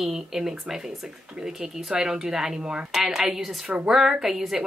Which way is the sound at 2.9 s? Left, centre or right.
Centre.